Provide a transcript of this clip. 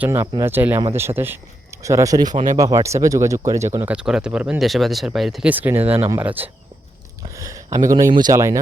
জন্য আপনারা চাইলে আমাদের সাথে সরাসরি ফোনে বা হোয়াটসঅ্যাপে যোগাযোগ করে যে কোনো কাজ করাতে পারবেন। দেশে বা দেশের বাইরে থেকে স্ক্রিনে দেওয়া নাম্বার আছে। আমি কোনো ইমো চালাই না।